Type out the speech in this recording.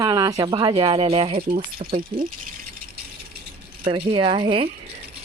छान अशा भाज्या आलेल्या आहेत मस्तपैकी. तर हे आहे.